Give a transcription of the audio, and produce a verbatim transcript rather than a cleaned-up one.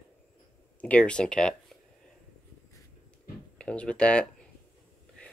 Garrison cap. Comes with that.